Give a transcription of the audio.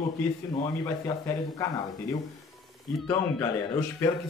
Coloquei esse nome e vai ser a série do canal, entendeu? Então, galera, eu espero que